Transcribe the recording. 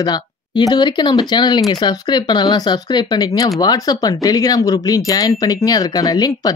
தான். இது வரைக்கும் நம்ம சேனல் நீங்க சப்ஸ்கிரைப் பண்ணலாம், சப்ஸ்கிரைப் பண்ணிக்கங்க. வாட்ஸ்அப் அண்ட் டெலிகிராம் குரூப்லயும் ஜாயின் பண்ணிக்கங்க. அதற்கான லிங்க்.